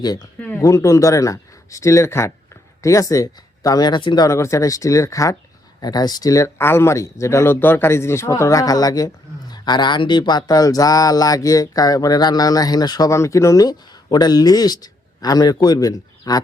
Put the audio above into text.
গুনটুন ধরে না, স্টিলের খাট, ঠিক আছে? তো আমি একটা চিন্তা ভাবনা করছি, একটা স্টিলের খাট, একটা স্টিলের আলমারি, যেটা হলো দরকারি জিনিসপত্র রাখার লাগে, আর আন্ডি পাতাল যা লাগে মানে রান্না বান্না হেনা সব আমি কিনুনি, ওটা লিস্ট আপনি করবেন। আর।